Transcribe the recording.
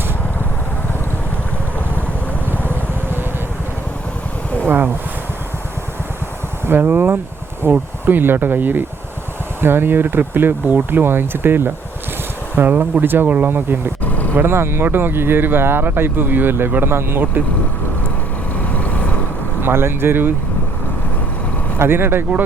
വാവ്, വെള്ളം ഒട്ടും ഇല്ല കേട്ടോ കയ്യിൽ. ഞാൻ ഈ ഒരു ട്രിപ്പിൽ ബോട്ടിൽ വാങ്ങിച്ചിട്ടേ ഇല്ല. വെള്ളം കുടിച്ചാൽ കൊള്ളാമെന്നൊക്കെ ഉണ്ട്. ഇവിടെ നിന്ന് അങ്ങോട്ട് നോക്കി ഒരു വേറെ ടൈപ്പ് വ്യൂ അല്ലേ. ഇവിടെ നിന്ന് അങ്ങോട്ട് മലഞ്ചെരുവ്, അതിനിടയിൽ കൂടെ.